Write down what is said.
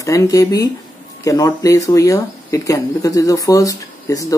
10 kb cannot place over here. It can, because this is the first, this is the